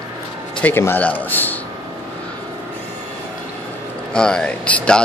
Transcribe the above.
Taking my dollars. Alright,